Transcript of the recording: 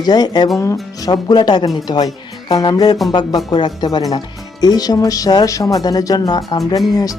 যায় এবং সবগুলা টাকা নিতে হয়, কারণ আমরা এরকম ভাগ ভাগ করে রাখতে পারি না। এই সমস্যার সমাধানের জন্য আমরা নিয়ে।